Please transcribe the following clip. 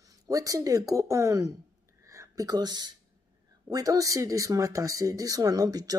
Wetin dey go on? Because we don see this matter, say this one no be just.